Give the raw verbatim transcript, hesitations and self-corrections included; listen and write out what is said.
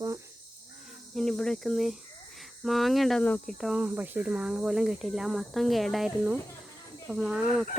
അപ്പോൾ ഞാനിവിടെ വെക്കുന്നത് മാങ്ങ ഉണ്ടോ നോക്കിട്ടോ. പക്ഷേ ഒരു മാങ്ങ പോലും കിട്ടിയില്ല, മൊത്തം കേടായിരുന്നു. അപ്പോൾ മാങ്ങ മൊത്തം.